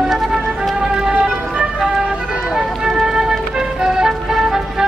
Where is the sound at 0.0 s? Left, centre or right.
Centre.